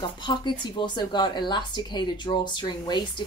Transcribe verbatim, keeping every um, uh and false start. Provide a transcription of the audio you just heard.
Got pockets, you've also got elasticated drawstring waist.